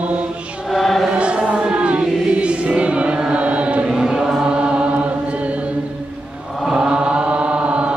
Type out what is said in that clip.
A Santíssima Trindade.